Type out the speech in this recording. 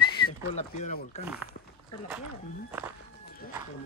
Es por la piedra volcánica. Por la piedra.